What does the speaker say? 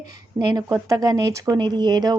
నేను కొత్తగా నేర్చుకునేది ఏదో.